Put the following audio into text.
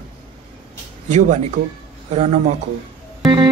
यो भनेको रनमक हो।